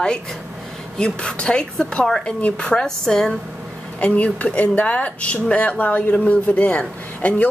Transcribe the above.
You take the part and you press in, and that should allow you to move it in. And you'll